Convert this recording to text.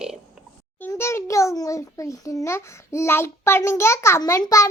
இந்த வீடியோ உங்களுக்கு பிடிச்சிருந்தா லைக் பண்ணுங்க, கமெண்ட்.